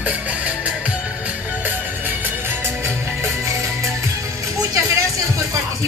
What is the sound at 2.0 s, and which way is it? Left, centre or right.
Music, right.